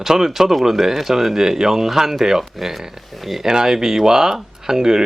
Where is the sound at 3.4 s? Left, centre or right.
Right.